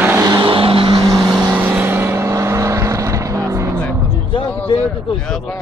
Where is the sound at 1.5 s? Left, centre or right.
Right.